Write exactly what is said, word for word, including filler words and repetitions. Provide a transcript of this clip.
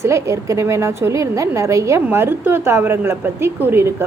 ஏற்கனவே நான் சொல்லியிருந்தேன், நிறைய மருத்துவ தாவரங்களை பற்றி கூறியிருக்கேன்.